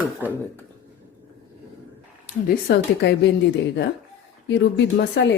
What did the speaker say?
ರುಬ್ಕೊಳ್ಬೇಕು. ನೋಡಿ, ಸೌತೆಕಾಯಿ ಬೆಂದಿದೆ. ಈಗ ಈ ರುಬ್ಬಿದ ಮಸಾಲೆ.